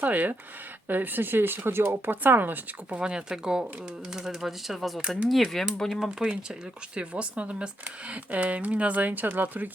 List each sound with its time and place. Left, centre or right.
0.0 s speech: right
3.0 s speech: centre
5.6 s speech: centre
5.9 s speech: centre
6.2 s speech: right